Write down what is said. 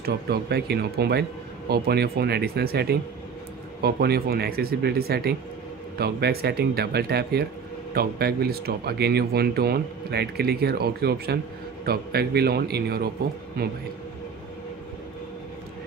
Stop TalkBack in Oppo mobile. Open your phone additional setting, open your phone accessibility setting, TalkBack setting, double tap here. TalkBack will stop. Again you want to on, right click here, OK option, TalkBack will on in your Oppo mobile.